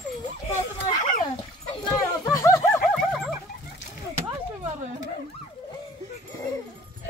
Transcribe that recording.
فاطمه.